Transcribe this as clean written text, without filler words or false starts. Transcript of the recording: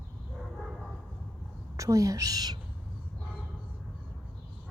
Czujesz.